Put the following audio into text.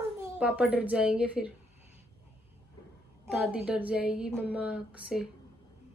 पापा डर जाएंगे फिर, दादी डर जाएगी मम्मा से।